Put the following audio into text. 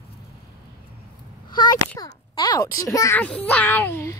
Ouch. I'm sorry.